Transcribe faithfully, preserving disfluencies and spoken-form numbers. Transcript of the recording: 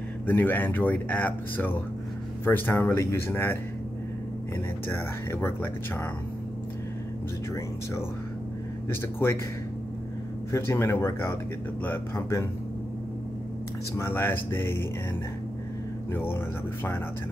The new Android app. So first time really using that, and it, uh, it worked like a charm. It was a dream. So just a quick fifteen minute workout to get the blood pumping. It's my last day in New Orleans. I'll be flying out tonight.